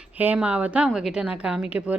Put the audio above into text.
ஹேமாவை தான் உங்ககிட்ட நான் காமிக்க போகிறேன்.